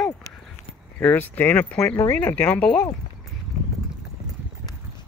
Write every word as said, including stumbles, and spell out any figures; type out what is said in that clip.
Here's Dana Point Marina down below.